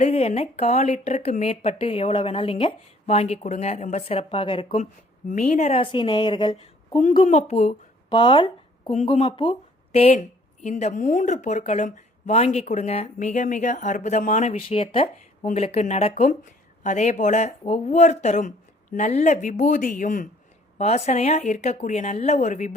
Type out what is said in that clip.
எண்ணெய் 1/4 லிட்டருக்கு மேற்பட்டு எவ்வளோ வேணாலும் நீங்கள் வாங்கி கொடுங்க, ரொம்ப சிறப்பாக இருக்கும். மீனராசி நேயர்கள் குங்குமப்பூ, பால், குங்குமப்பூ, தேன் இந்த 3 பொருட்களும் வாங்கி கொடுங்க. மிக மிக அற்புதமான விஷயத்தை உங்களுக்கு நடக்கும். அதே போல் ஒவ்வொருத்தரும் நல்ல விபூதியும் வாசனையாக இருக்கக்கூடிய நல்ல ஒரு